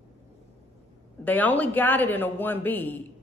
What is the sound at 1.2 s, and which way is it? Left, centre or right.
A woman's voice, centre.